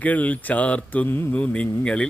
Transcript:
ചാർത്തുന്നു നിങ്ങളിൽ.